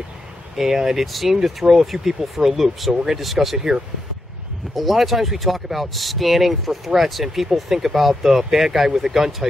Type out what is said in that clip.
and it seemed to throw a few people for a loop, so we're going to discuss it here. A lot of times we talk about scanning for threats, and people think about the bad guy with a gun type.